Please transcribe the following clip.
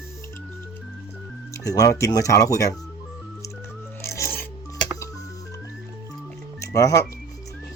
ถือว่ากินมื้อเช้าแล้วคุยกัน มาครับ